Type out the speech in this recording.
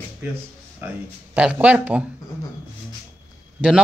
Pies, ahí. Para el cuerpo. Yo no.